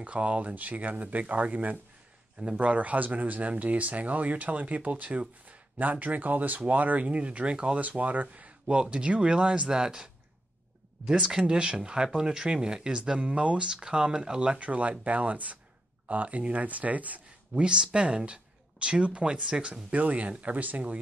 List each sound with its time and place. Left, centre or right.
0.0 s speech: right
2.3 s a man's voice: right
2.6 s speech: right
7.8 s speech: right
14.6 s speech: right
17.6 s speech: right
19.9 s speech: right